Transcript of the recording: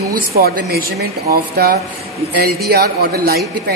Used for the measurement of the LDR or the light dependent.